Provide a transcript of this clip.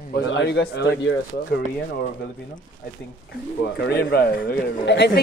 Are you guys third year as well? Korean or Filipino? I think. Korean, bro. Look at it, bro. I think.